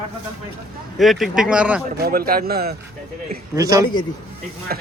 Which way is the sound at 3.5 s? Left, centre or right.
Centre.